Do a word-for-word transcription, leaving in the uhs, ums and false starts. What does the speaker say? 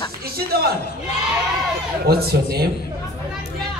Is she the one? What's your name?